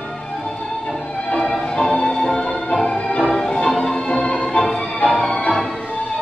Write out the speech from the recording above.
(no speech)